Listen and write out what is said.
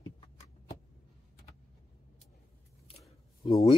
Luis.